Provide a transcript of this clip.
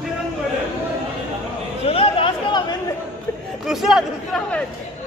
सुनो, लास्ट का दूसरा मैच।